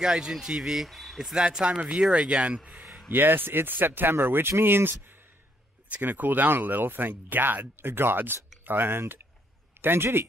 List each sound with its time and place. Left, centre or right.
0.0 s speech: centre
1.3 s speech: centre
3.1 s speech: right
5.9 s a man's voice: right